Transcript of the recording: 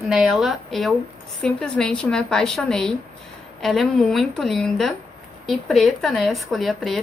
Nela, eu simplesmente me apaixonei. Ela é muito linda e preta, né? Escolhi a preta.